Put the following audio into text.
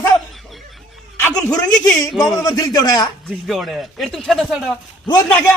আগুন ফুরঙ্গি কি গরম দিল দেওড়া। জি দৌড়ে এর তুমি খেতে চালটা। রোদ না।